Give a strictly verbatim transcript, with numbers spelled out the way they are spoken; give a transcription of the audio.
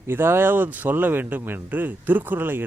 இதாவது சொல்ல வேண்டும் என்று திருக்குறளை.